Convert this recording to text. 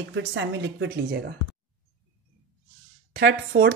Liquid semi liquid लीजिएगा। Third fourth.